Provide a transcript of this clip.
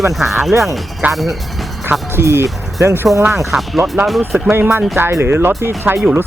ปัญหาเรื่องการขับขี่เรื่องช่วงล่างขับรถแล้วรู้สึกไม่มั่นใจหรือรถที่ใช้อยู่รู้